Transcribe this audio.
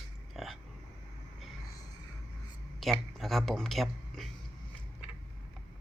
แคปนะครับผมแคป